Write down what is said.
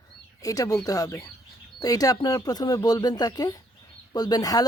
এটা বলতে হবে। তো এটা আপনারা প্রথমে বলবেন, তাকে বলবেন, হ্যালো।